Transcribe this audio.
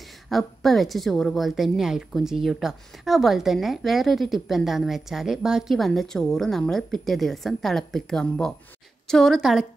അപ്പം വെച്ച് ചോറ് പോലെ തന്നെ ആയിരിക്കും ചെയ്യും കേട്ടോ. അതുപോലെ തന്നെ വേറൊരു ടിപ്പ് എന്താണെന്ന് വെച്ചാൽ, ബാക്കി വന്ന ചോറ് നമ്മൾ പിറ്റേ ദിവസം തിളപ്പിക്കുമ്പോൾ ചോറ്